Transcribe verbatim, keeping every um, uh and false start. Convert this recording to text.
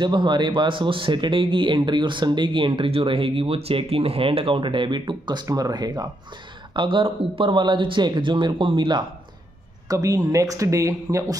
जब हमारे पास वो सैटरडे की एंट्री और संडे की एंट्री जो रहेगी वो cheque in hand account debit to customer रहेगा। अगर ऊपर वाला जो चेक जो मेरे को मिला कभी नेक्स्ट डे या उस।